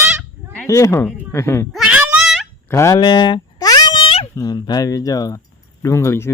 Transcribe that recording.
એ હું ઘાલે. ભાઈ જો ડુંગળી.